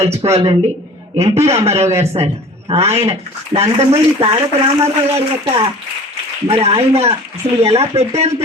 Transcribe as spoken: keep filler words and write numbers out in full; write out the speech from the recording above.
తలుచుకోవాలండి NT Ramarao గారు sir. ఆయన నందమూరి తారక రామారావు గారి యొక్క, మరి ఆయన అసలు ఎలా పెట్టారో.